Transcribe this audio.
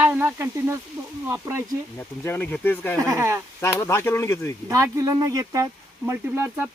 आहे ना कंटिन्युअस वापरायची. नाही, तुमच्याकडे घेतोयच काय म्हणजे चांगला 10 किलो घेतोय की. 10 किलो न घेतात मल्टीप्लायरचा.